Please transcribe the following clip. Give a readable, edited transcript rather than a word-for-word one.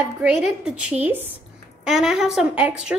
I've grated the cheese and I have some extra